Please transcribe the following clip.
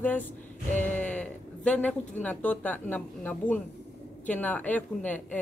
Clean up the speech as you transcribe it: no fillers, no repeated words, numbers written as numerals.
Δεν έχουν τη δυνατότητα να μπουν και να έχουν.